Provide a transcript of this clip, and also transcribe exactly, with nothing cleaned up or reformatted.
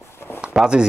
Basis.